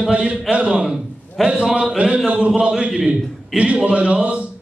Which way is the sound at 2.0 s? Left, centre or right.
Right.